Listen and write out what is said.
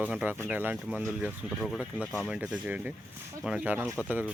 రోగం రాకుండా ఎలాంటి మందులు చేస్తుంటారో కూడా కింద కామెంట్ అయితే చేయండి. మన ఛానల్ కొత్తగా.